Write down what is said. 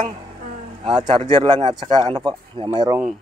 Charger lang at saka ano po, mayroong.